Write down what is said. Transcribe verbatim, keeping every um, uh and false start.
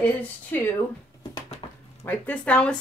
Is to wipe this down with